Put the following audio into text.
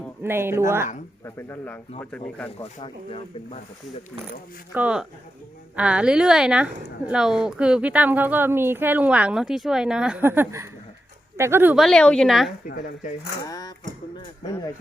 ในรั้ว แต่เป็นด้านหลังก็จะมีการก่อสร้างอีกแล้วเป็นบ้านของพี่นาทีเนาะ ก็เรื่อยๆนะ เราคือพี่ตั้มเขาก็มีแค่ลุงหว่างเนาะที่ช่วยนะ แต่ก็ถือว่าเร็วอยู่นะ เป็นกำลังใจให้ ครับขอบคุณมาก ไม่เหนื่อย